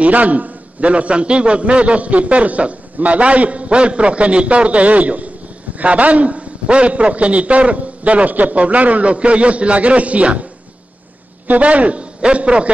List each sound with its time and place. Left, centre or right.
0.0 s a man's voice: right
11.4 s a man's voice: right